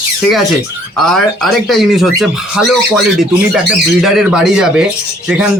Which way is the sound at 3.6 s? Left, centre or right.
Centre.